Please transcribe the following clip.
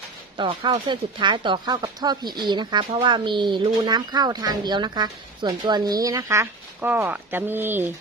ต่อเข้าเส้นสุดท้ายต่อเข้ากับท่อ PE นะคะ เพราะว่ามีรูน้ำเข้าทางเดียวนะคะ ส่วนตัวนี้นะคะ ก็จะมี